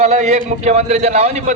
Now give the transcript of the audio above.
एक मुख्यमंत्र्याच्या नावाने.